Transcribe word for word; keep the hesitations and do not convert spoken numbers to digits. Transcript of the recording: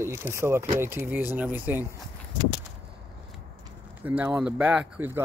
You can fill up your A T Vs and everything. And now on the back, we've got